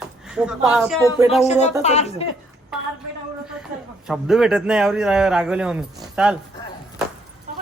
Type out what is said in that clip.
पोपेटा उडवतात. शब्द भेटत नाही यावर रागवले मम्मी. चाल.